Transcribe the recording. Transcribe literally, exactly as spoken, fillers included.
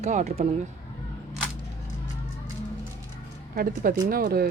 Order பண்ணுங்கள். அடுத்து பார்த்திங்கன்னா ஒரு.